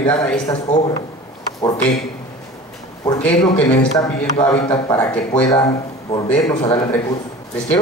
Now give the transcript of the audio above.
A estas obras. ¿Por qué? Porque es lo que nos está pidiendo Hábitat para que puedan volvernos a dar el recurso. Les quiero